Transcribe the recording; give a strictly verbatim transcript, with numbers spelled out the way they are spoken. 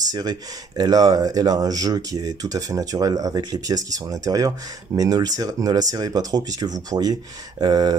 Serrez, elle a, elle a un jeu qui est tout à fait naturel avec les pièces qui sont à l'intérieur, mais ne, le serrez, ne la serrez pas trop puisque vous pourriez euh,